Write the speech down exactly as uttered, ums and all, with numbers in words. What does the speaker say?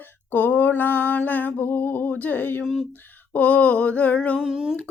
கோலால பூஜையும் ஓதழும்.